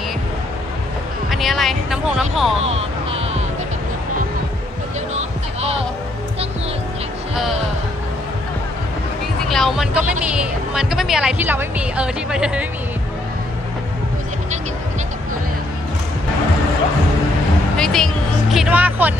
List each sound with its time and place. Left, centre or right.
1.3 s speech: centre
2.6 s a sound: right
5.1 s music: right
9.5 s speech: centre
17.7 s speech: centre